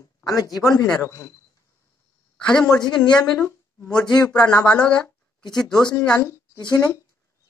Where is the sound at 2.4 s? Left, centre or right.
Centre.